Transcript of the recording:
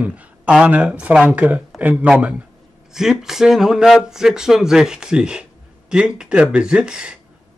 Arne Franke entnommen. 1766 ging der Besitz